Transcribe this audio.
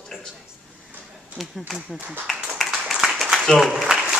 Texas. So.